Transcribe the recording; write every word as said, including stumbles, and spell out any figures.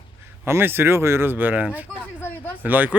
А ми з Серегою розберемося. Лайкосик за відос. Лайко.